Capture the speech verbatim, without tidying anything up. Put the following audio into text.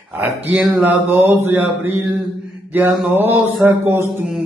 Aquí en la dos de abril ya nos acostumbramos.